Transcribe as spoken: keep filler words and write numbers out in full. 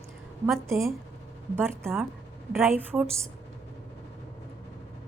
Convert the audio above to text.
ಮತ್ತು ಬರ್ತಾ dry fruits.